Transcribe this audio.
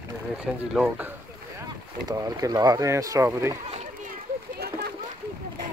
देखें जी, लोग उतार के ला रहे हैं स्ट्रॉबेरी।